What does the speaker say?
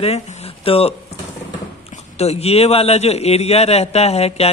तो ये वाला जो एरिया रहता है, क्या।